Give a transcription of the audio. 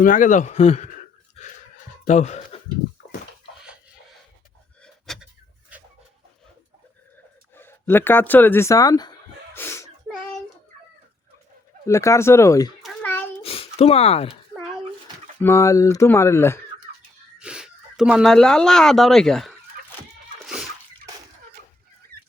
তুমি আগে যাও। হ্যাঁ, যাও। কাজ চলে জিসান, কার চোর ওই? তোমার মাল, তোমার এলে তোমার নাইলে আল্লাহ দাওরাই কা।